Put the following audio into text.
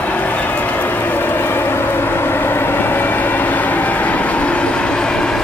(no speech)